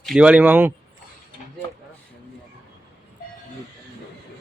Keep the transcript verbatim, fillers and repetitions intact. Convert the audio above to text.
દિવાળીમાં હું?